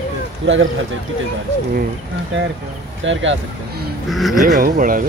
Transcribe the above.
पूरा घर भर जाए, इतनी तेज बारिश। तैर के आ सकते हैं। ये बहुत बड़ा है।